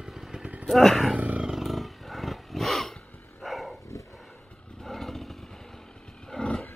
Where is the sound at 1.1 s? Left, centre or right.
Right.